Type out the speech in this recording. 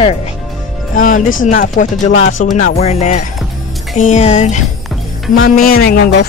This is not 4th of July, so we're not wearing that. And my man ain't gonna go.